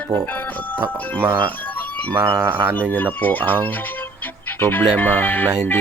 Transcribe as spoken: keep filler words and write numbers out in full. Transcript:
Po, ta- ma maano nyo na po ang problema na hindi.